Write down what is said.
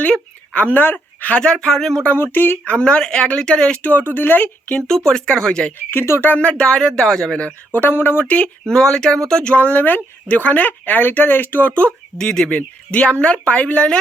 আপনার 1000 ফার্মে মোটামুটি আপনার 1 লিটার H2O2 দিলেই কিন্তু পরিষ্কার হয়ে যায়। কিন্তু ওটা আপনার ডাইরেক্ট দেওয়া যাবে না, ওটা মোটামুটি 9 লিটার মতো জল নেবেন, দিয়ে ওখানে 1 লিটার H2O2 দিয়ে দেবেন, দিয়ে আপনার পাইপ লাইনে।